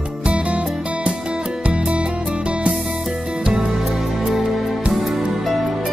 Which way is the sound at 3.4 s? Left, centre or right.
Right.